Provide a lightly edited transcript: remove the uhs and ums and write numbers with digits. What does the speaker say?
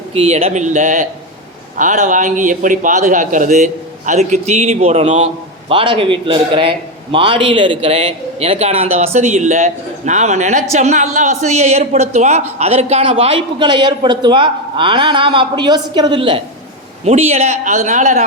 இடமில்லை, ஆடை வாங்கி எப்படி பாதுகாக்கிறது, அதுக்கு தீனி போடணும், வாடகை வீட்டில் இருக்கிறேன், மாடியில் இருக்கிறேன், எனக்கான அந்த வசதி இல்லை. நாம் நினச்சோம்னா அல்லாஹ் வசதியை ஏற்படுத்துவான், அதற்கான வாய்ப்புகளை ஏற்படுத்துவான். ஆனால் நாம் அப்படி யோசிக்கிறது இல்லை, முடியலை, அதனால் நான்.